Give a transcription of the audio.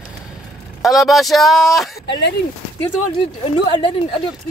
Alabasha! Aladdin. Nu Aladdin.